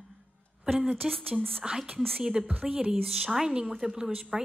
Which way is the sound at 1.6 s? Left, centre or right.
Right.